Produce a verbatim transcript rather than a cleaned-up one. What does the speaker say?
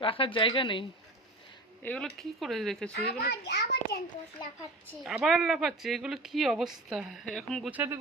রাখার জায়গা নেই। এগুলো কি করে রেখেছো? এগুলো আবার লাফাচ্ছে। আবার লাফাচ্ছে। এগুলো কি অবস্থা এখন গুছাতে।